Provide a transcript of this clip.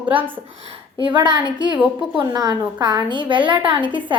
Programmes ఇవ్వడానికి ఒప్పుకున్నాను. కానీ వెళ్ళటానికి.